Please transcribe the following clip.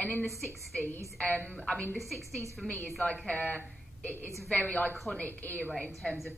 And in the 60s, I mean, the 60s for me is like it's a very iconic era in terms of